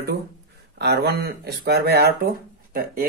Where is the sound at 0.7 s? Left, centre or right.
Right.